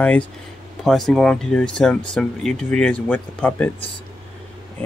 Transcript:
Plus, I'm going to do some YouTube videos with the puppets.